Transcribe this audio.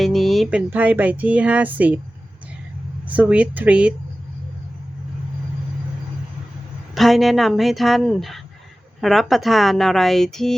นี้เป็นไพ่ใบที่50 Sweet Treat ไพ่แนะนำให้ท่าน รับประทานอะไรที่